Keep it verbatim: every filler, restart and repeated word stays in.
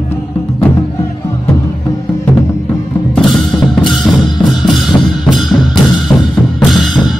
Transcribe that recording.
(no speech)